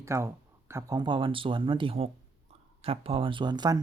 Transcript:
9ครับของพ่อวันสวนวันที่6ครับพ่อวันสวนฟัน